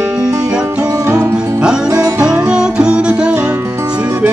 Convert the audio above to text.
りがとう。あなたがくれたすべ。